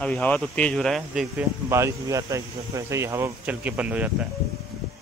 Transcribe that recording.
अभी हवा तो तेज़ हो रहा है, देखते हैं बारिश भी आता है कि सब ऐसे ही हवा चल के बंद हो जाता है।